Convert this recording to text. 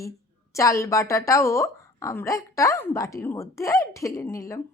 চাল বাটাটাও আমরা একটা বাটির মধ্যে ঢেলে নিলাম।